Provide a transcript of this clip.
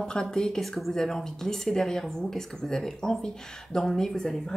Emprunter, qu'est-ce que vous avez envie de laisser derrière vous, qu'est-ce que vous avez envie d'emmener. Vous allez vraiment